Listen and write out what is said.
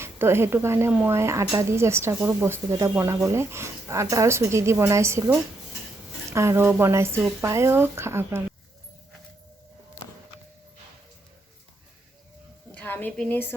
তো সেইটো কাৰণে মই আটা দি চেষ্টা কৰোঁ বস্তুকেইটা বনাবলৈ। আটা আৰু চুজি দি বনাইছিলোঁ আৰু বনাইছোঁ পায়স। আপোনাৰ ঘামি পিনি।